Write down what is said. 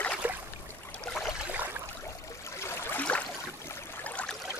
(no speech)